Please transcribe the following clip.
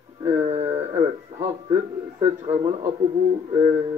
Evet, haktır. Ses çıkarmalı. Apo bu.